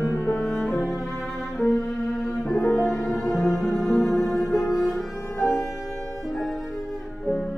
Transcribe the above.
(no speech)